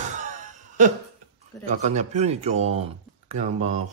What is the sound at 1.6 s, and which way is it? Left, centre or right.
Speech, centre.